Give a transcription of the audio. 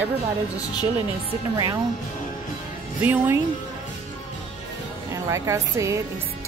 Everybody's just chilling and sitting around, viewing. And like I said, it's